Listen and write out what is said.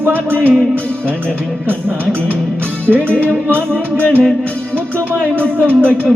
പാട്ടേ കനവിൻ കണ്ണാടിയും തേടിയും വാ നിങ്ങളെ മുത്തുമായി മുത്തം വയ്ക്കും.